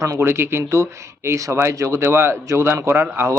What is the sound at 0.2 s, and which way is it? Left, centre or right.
Speech, right.